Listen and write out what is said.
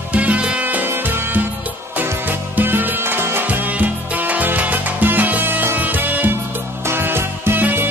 (no speech)